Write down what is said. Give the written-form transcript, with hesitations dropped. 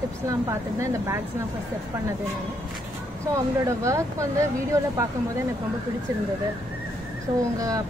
டிப்ஸ்லாம் பார்த்துட்டு தான் இந்த பேக்ஸ்லாம் ஃபஸ்ட் செட் பண்ணது நான். ஸோ அவங்களோட ஒர்க் வந்து வீடியோவில் பார்க்கும்போது எனக்கு ரொம்ப பிடிச்சிருந்தது. ஸோ உங்கள்